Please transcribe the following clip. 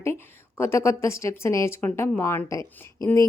కొత్త కొత్త స్టెప్స్ నేర్చుకుంటాం, బాగుంటాయి. ఇది.